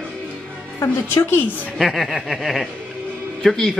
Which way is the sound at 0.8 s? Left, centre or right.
Left.